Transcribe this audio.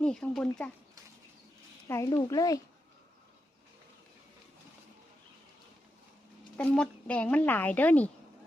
นี่ข้างบนจ้ะ หลายลูกเลย แต่มดแดงมันหลายเด้อนี่